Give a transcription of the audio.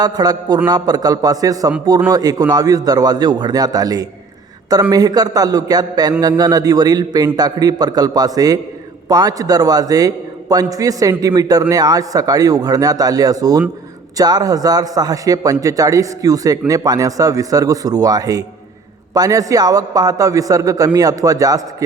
खडकपूर्णा प्रकल्पाचे संपूर्ण 19 दरवाजे उघडण्यात आले. तर मेहकर तालुक्यात पैनगंगा नदीवरील पेनटाकळी प्रकल्पाचे 5 दरवाजे 25 सेंटीमीटरने आज सकाळी उघडण्यात आले असून 4645 क्युसेकने पाण्याचा विसर्ग सुरू आहे. पाण्याची आवक पाहता विसर्ग कमी अथवा जास्त.